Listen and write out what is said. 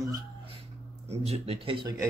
They taste like